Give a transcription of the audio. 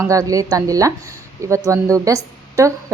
ಆಗಲಿ ತಂದಿಲ್ಲ. ಇವತ್ತು ಒಂದು ಬೆಸ್ಟ್.